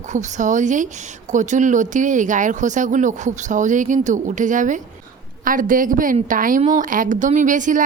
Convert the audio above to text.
খুব সহজেই কচুর লতির এই গায়ের খোসাগুলো খুব সহজেই কিন্তু উঠে যাবে। আর দেখবেন টাইমও একদমই বেশি।